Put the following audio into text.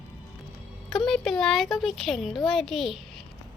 ก็ไม่เป็นไรก็ไปแข่งด้วยดิ